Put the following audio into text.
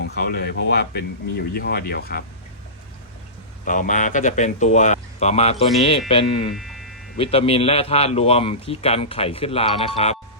ของเขาเลย เพราะว่าเป็นมีอยู่ยี่ห้อเดียวครับ ต่อมาก็จะเป็นตัวต่อมาตัวนี้เป็น วิตามินแร่ธาตุรวมที่กันไข่ขึ้นรานะครับ